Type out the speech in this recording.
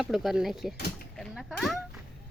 આપણું કરી નાખીએ. કરી નાખો.